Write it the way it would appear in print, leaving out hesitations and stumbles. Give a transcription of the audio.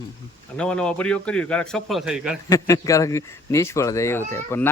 નવા નવા પ્રયોગ કરીએ, ક્યારેક સફળ થાય, ક્યારેક ક્યારેક નિષ્ફળ જાય એવું થાય પણ.